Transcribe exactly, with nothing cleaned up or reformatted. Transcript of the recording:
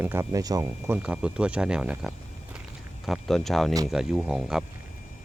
ครับในช่องคนขับรถทัวร์ Channel นะครับ ครับตอนเช้านี้ก็อยู่ห้องครับ